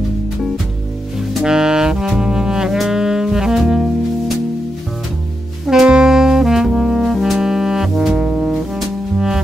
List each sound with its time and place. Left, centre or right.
1.4 s music: centre
5.7 s music: centre